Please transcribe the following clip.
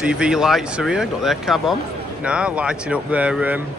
TV lights are here, got their cab on. Now lighting up their